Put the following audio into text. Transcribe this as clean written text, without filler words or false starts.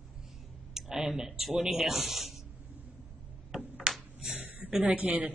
I am at 20 health. And I can't.